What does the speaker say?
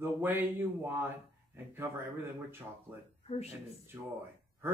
The way you want and cover everything with chocolate. Hershey's. And enjoy.